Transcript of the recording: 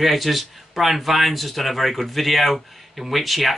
Creators, Brian Vines has done a very good video in which he